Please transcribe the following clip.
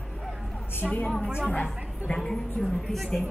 渋谷の街から落書きをなくして。